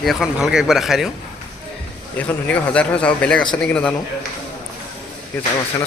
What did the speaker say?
এইখন ভালকৈ একবাৰ দেখাই দিওঁ। এইখন ধুনীয়াকৈ সজাই থৈছে, আৰু বেলেগ আছে নেকি নাজানো। ঠিক আছে, আৰু আছে।